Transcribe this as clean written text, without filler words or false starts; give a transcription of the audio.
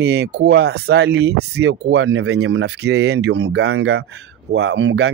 Ni kuwa Sally sio kuwa ni venye mnafikiria yeye ndio mganga wa mganga.